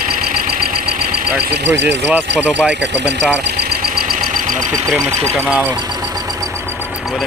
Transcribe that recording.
Так що, друзі, з вас вподобайка, коментар на підтримочку каналу. Буде.